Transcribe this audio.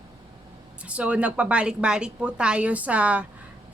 So, nagpabalik-balik po tayo sa